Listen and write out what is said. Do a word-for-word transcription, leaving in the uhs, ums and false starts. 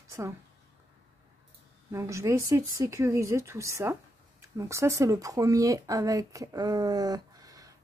Donc je vais essayer de sécuriser tout ça. Donc ça c'est le premier avec euh,